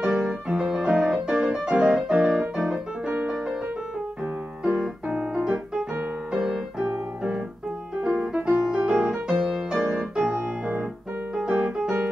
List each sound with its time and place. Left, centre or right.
0.0 s piano: centre
1.3 s music: centre
2.5 s piano: centre
4.7 s keyboard: centre
6.3 s music: centre
6.8 s piano: centre
8.0 s music: centre
8.6 s music: centre
10.1 s music: centre
11.5 s piano: centre